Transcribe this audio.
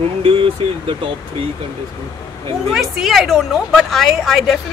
Whom do you see the top 3 contestants? Whom do I see? I don't know, but I definitely.